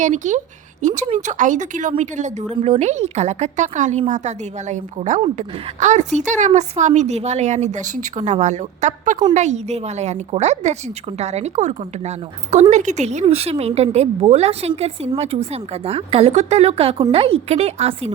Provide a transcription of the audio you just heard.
ఇంచుమించు 5 కిలోమీటర్ల దూరంలోనే ఈ కలకత్తా కాళీమాత దేవాలయం కూడా ఉంటుంది. ఆ సీతారామస్వామి దేవాలయాన్ని దర్శించుకున్న వాళ్ళు తప్పకుండా ఈ దేవాలయాన్ని కూడా దర్శించుకుంటారని కోరుకుంటున్నాను. కొందరికి తెలియని విషయం ఏంటంటే భోలా శంకర్ సినిమా చూసాం కదా, కలకత్తాలో కాకుండా ఇక్కడే ఆ సినిమా.